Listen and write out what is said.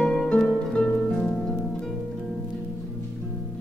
(no speech)